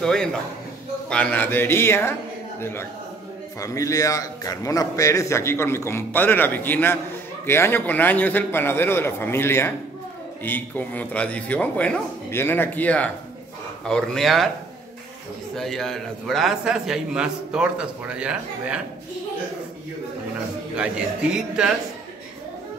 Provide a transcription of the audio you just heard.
Estoy en la panadería de la familia Carmona Pérez y aquí con mi compadre La Bikina, que año con año es el panadero de la familia y como tradición, bueno, vienen aquí a hornear. Aquí está ya las brasas y hay más tortas por allá, vean. Unas galletitas.